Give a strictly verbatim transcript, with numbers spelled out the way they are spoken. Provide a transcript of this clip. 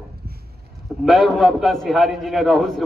मैं हूं आपका सिहार इंजीनियर राहुल।